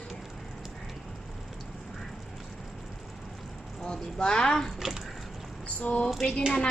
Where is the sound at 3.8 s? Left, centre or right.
Left.